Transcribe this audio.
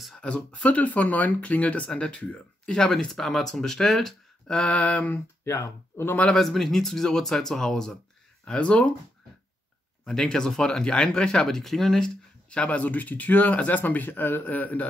Also Viertel vor 9 klingelt es an der Tür. Ich habe nichts bei Amazon bestellt. Ja, und normalerweise bin ich nie zu dieser Uhrzeit zu Hause. Also, man denkt ja sofort an die Einbrecher, aber die klingeln nicht. Ich habe also durch die Tür, also erstmal bin ich in der